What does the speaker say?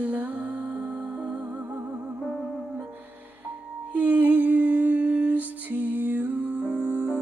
Love, here's to you.